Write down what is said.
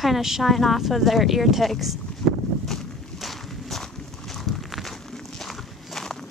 Kind of shine off of their ear tags.